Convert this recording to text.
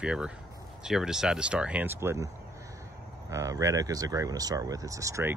If you ever decide to start hand splitting, red oak is a great one to start with. It's a straight